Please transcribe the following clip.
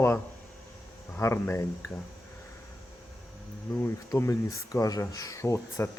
Гарненька. Ну і хто мені скаже, що це?